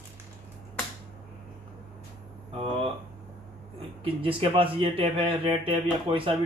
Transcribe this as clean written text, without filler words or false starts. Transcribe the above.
कि जिसके पास ये टेप है, रेड टेप या कोई सा भी।